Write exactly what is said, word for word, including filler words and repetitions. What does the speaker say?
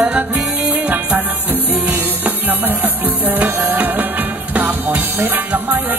ละที จากสั้นสิ่งดีน้ำแม่คุณเออ มาผ่อนเม็ดละไม่